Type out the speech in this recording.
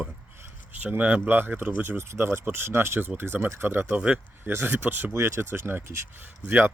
Ściągnąłem blachę, którą będziemy sprzedawać po 13 zł za metr kwadratowy. Jeżeli potrzebujecie coś na jakiś wiatr,